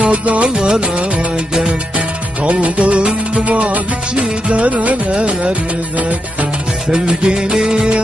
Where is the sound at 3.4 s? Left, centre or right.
Right.